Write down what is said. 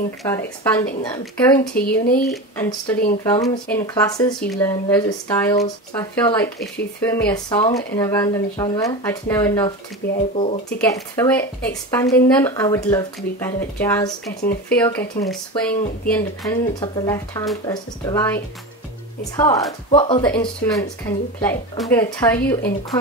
Think about expanding them. Going to uni and studying drums, in classes you learn loads of styles, so I feel like if you threw me a song in a random genre, I'd know enough to be able to get through it. Expanding them, I would love to be better at jazz, getting the feel, getting the swing, the independence of the left hand versus the right. It's hard. What other instruments can you play? I'm going to tell you in